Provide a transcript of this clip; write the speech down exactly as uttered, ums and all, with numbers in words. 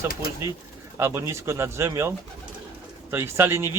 Później, albo nisko nad ziemią, to ich wcale nie.